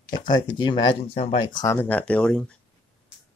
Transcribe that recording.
Hey, Clay, could you imagine somebody climbing that building?